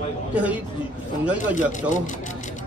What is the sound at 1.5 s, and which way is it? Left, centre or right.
Speech, left.